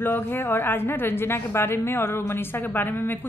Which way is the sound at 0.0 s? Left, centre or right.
Left.